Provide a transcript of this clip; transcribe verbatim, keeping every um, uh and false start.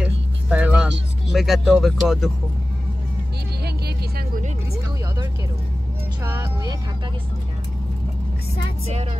В Таиланд. Мы готовы к отдыху. 이 비행기의 비상구는 모두 여덟 개로 좌우에 각각 있습니다. Кстати, There are